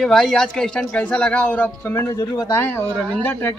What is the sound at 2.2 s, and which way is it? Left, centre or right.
Speech, left.